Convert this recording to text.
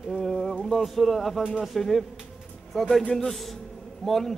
Ondan sonra efendime söyleyeyim. Zaten gündüz malum.